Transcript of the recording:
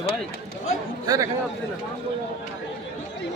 ভাই।